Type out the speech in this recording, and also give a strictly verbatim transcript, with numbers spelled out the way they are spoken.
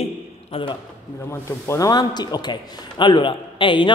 Allora, me lo metto un po' in avanti, ok. Allora, è in